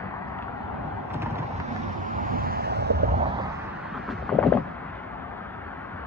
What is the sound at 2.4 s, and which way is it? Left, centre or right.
Vehicle, right.